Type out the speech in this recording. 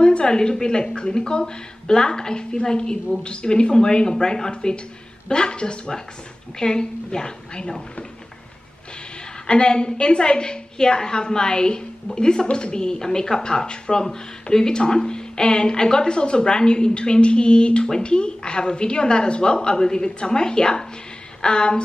Ones are a little bit like clinical. Black, I feel like it will just, even if I'm wearing a bright outfit, black just works. Okay, yeah, I know. And then inside here I have my, this is supposed to be a makeup pouch from Louis Vuitton, and I got this also brand new in 2020. I have a video on that as well. I will leave it somewhere here.